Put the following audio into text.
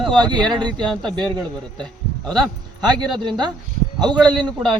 ಪ್ರಮುಖವಾಗಿ ಎರಡು ರೀತಿಯಾದಂಥ ಬೇರುಗಳು ಬರುತ್ತೆ, ಹೌದಾ? ಹಾಗಿರೋದ್ರಿಂದ ಅವುಗಳಲ್ಲಿನೂ ಕೂಡ.